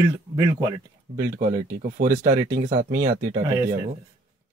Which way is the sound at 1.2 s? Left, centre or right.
Right.